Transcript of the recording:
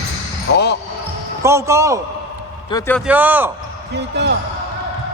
어! Go go! 뛰어, 뛰어, 뛰어! 뒤에 있다.